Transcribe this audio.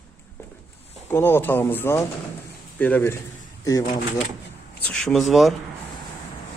Qonaq otağımızdan belə bir eyvanımıza çıxışımız var.